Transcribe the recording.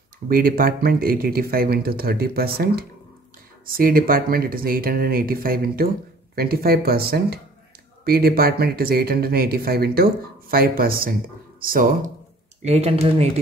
B department 885 into 30%, C department it is 885 into 25%, P department it is 885 into 5%. So 885